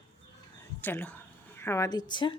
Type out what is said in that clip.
চলো, হাওয়া দিচ্ছে।